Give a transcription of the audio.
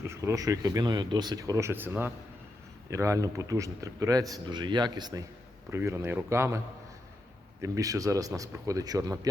З хорошою кабіною, досить хороша ціна і реально потужний тракторець, дуже якісний, провірений роками. Тим більше зараз у нас проходить чорна.